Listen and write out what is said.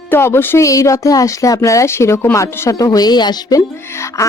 তো অবশ্যই এই রথে আসলে আপনারা সেরকম আটোসাটো হয়েই আসবেন।